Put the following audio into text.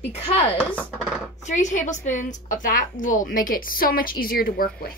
Because 3 tablespoons of that will make it so much easier to work with.